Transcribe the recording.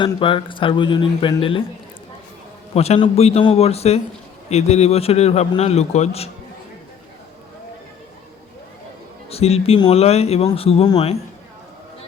Park সার্বজনীন প্যান্ডেলে 95তম বর্ষে এদের এবছরের ভাবনা লোকজ। শিল্পী মলয় এবং শুভময়।